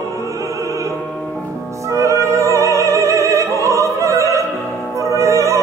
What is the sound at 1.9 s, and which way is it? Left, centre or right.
Opera, right.